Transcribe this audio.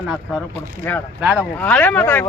4,000 ಕೊಡ್ತೀನಿ, ಬೇಡ ಹೋಗು. ಹಳೆ ಮಾತಾಡ.